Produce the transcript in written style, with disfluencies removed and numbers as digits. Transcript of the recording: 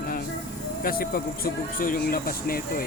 Kasi pabugso-bugso yung labas nito eh.